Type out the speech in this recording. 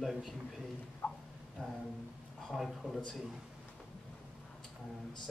Low QP, high quality.